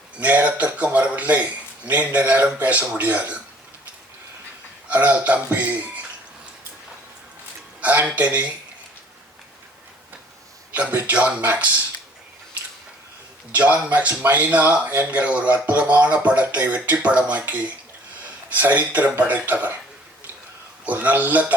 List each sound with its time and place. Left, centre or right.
0.2 s speech: right
4.9 s speech: right
7.8 s speech: right
10.8 s speech: right
13.5 s speech: right
20.8 s speech: right